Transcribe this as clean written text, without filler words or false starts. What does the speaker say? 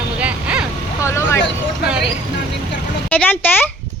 ನಮಗೆ. ಫಾಲೋ ಮಾಡಿ. ಏನಂತೆ?